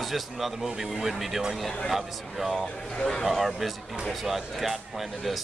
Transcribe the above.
Was just another movie, we wouldn't be doing it. Obviously, we all are busy people, so God planted us.